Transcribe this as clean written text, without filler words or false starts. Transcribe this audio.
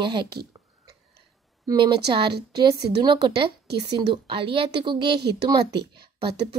හැකියි. මෙම චාරිත්‍රය සිදු නොකොට කිසිදු අලි ඇතෙකුගේ හිතුමතේ වත.